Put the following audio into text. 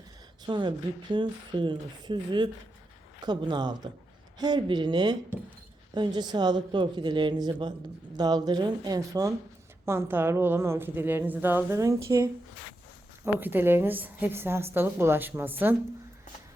Sonra bütün suyunu süzüp kabına aldım. Her birini önce sağlıklı orkidelerinizi daldırın. En son mantarlı olan orkidelerinizi daldırın ki orkideleriniz hepsi hastalık bulaşmasın.